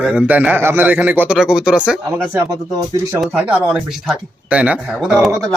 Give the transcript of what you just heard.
তাই না? আপনার এখানে কতটা কবুতর আছে? আমার কাছে আপাতত 30টার মতো থাকে, আরো অনেক বেশি থাকে। তাই না? হ্যাঁ, ওদের আমার কথা।